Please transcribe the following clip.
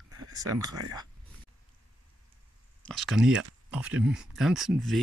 Da ist ein Reiher. Das kann hier auf dem ganzen Weg.